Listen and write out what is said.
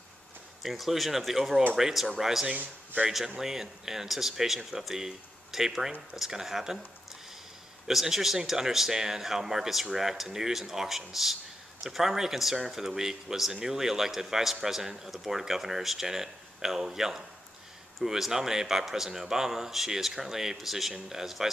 The conclusion of the overall rates are rising very gently in anticipation of the tapering that's going to happen. It was interesting to understand how markets react to news and auctions. The primary concern for the week was the newly elected Vice President of the Board of Governors, Janet L. Yellen, who was nominated by President Obama. She is currently positioned as Vice